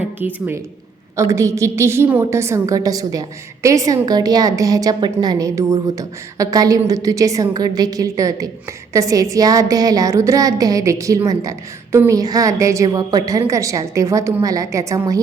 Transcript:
नक्कीच मिळेल. अगदी कितीही मोठं संकट असू द्या, ते संकट या अध्यायाच्या पठणाने दूर होतं. अकाली मृत्यूचे संकट देखील टळते. तसेच या अध्यायाला रुद्र अध्याय देखील म्हणतात. तुम्ही हा अध्याय जेव्हा पठण करशाल तेव्हा तुम्हाला त्याचा महिमा.